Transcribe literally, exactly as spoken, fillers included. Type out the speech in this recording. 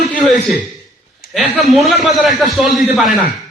কি হয়েছে? একটা মনুঘাট বাজারে একটা স্টল দিতে পারে না।